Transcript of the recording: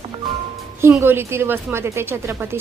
हिंगोलीतील वसमत येथे छत्रपती.